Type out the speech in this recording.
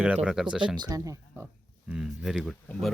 वेगळ्या प्रकारचा शंख. खूपच छान आहे हो. Very good.